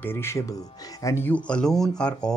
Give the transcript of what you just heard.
Perishable, and you alone are